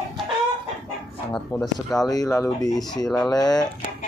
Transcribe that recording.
Sangat mudah sekali, lalu diisi lele.